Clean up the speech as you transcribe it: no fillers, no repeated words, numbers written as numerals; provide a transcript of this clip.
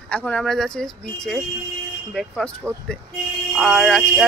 এখন আমরা যাচ্ছি বিচে ব্রেকফাস্ট করতে। আর আজকে।